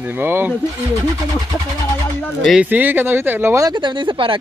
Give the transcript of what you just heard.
Ni modo. Y decir que no voy a pegar allá, miralo. Y sí, que no viste. Lo bueno que te viniste para